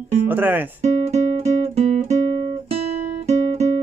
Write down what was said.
Otra vez.